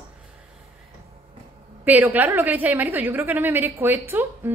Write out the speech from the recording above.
Pero claro, lo que le decía a mi marido, yo creo que no me merezco esto.